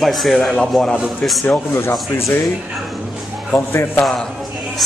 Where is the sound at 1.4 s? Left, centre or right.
Left.